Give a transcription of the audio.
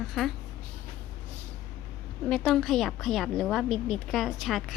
นะคะ ไม่ต้องขยับขยับหรือว่าบิดบิดก็ชัดค่ะ